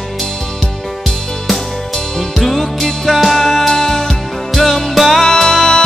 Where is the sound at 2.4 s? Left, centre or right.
Centre.